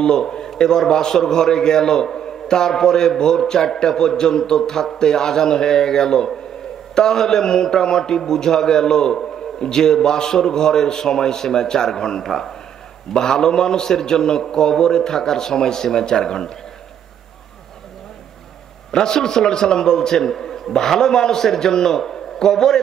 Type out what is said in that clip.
এবার বাসর ঘরে গেল, তারপরে ভোর 4টা পর্যন্ত থাকতে আজান হয়ে গেল। তাহলে মোটামুটি বোঝা গেল যে বাসর ঘরের সময়সীমা 4 ঘন্টা। ভালো মানুষের জন্য কবরে থাকার সময়সীমা 4 ঘন্টা। রাসূল সাল্লাল্লাহু আলাইহি সাল্লাম বলছেন, ভালো মানুষের জন্য কবরে।